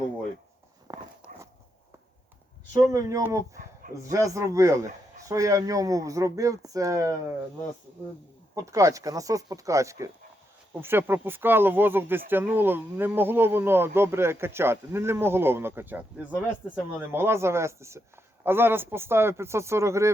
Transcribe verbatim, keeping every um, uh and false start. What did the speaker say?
Головою. Що ми в ньому вже зробили? Що я в ньому зробив, це нас- подкачка, насос подкачки. Взагалі пропускало, воздух десь тянуло, не могло воно добре качати. Не, не могло воно качати. І завестися воно не могла завестися. А зараз поставив п'ятсот сорок гривень.